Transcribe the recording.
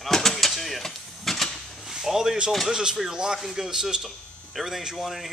And I'll bring it to you. All these holes, this is for your lock and go system. Everything you want in